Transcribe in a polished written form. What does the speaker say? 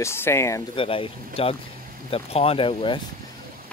The sand that I dug the pond out with.